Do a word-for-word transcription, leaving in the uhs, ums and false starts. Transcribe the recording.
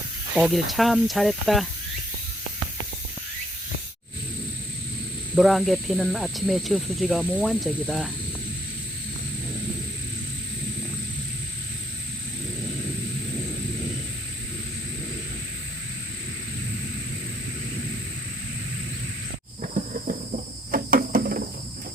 오길 참 잘했다. 물안개 피는 아침의 저수지가 몽환적이다.